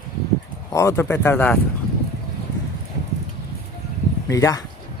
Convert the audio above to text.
Otro petardazo. Mirá.